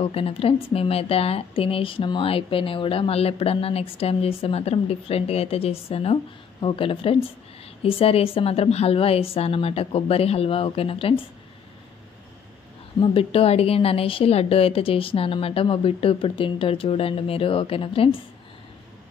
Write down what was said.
ఓకేనా ఫ్రెండ్స్, మేమైతే తినేసినాము, అయిపోయినాయి కూడా. మళ్ళీ ఎప్పుడన్నా నెక్స్ట్ టైం చేస్తే మాత్రం డిఫరెంట్గా అయితే చేస్తాను. ఓకేనా ఫ్రెండ్స్, ఈసారి చేస్తే మాత్రం హల్వా చేస్తాను అనమాట, కొబ్బరి హల్వా. ఓకేనా ఫ్రెండ్స్, మా బిట్టు అడిగిండు అనేసి లడ్డు అయితే చేసిన అనమాట. మా బిట్టు ఇప్పుడు తింటాడు చూడండి మీరు. ఓకేనా ఫ్రెండ్స్.